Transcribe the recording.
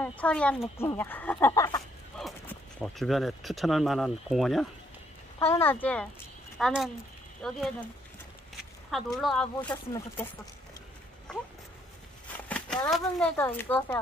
처리한 느낌이야. 주변에 추천할 만한 공원이야? 당연하지. 나는 여기에는 다 놀러 와보셨으면 좋겠어. 여러분들도 이곳에.